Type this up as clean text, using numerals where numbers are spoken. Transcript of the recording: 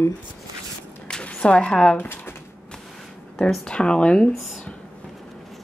So I have, there's Talons.